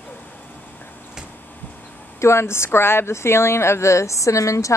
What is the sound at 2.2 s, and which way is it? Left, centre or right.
A woman's voice, left.